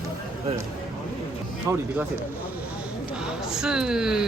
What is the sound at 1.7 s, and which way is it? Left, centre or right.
Speech, centre.